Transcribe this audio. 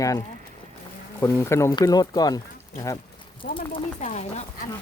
งาน ขนขนมขึ้นรถก่อนนะครับ เพราะมันบ่มีสายเนาะ